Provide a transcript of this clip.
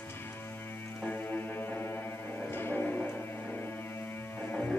(no speech)